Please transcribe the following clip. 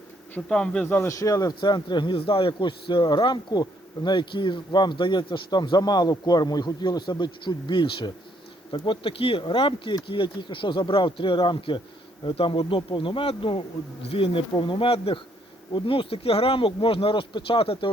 Що там ви залишили в центрі гнізда якусь рамку, на якій вам здається, що там замало корму і хотілося б чуть більше. Так от такі рамки, які я тільки що забрав, три рамки, там одну повномедну, дві неповномедних. Одну з таких рамок можна розпечатати.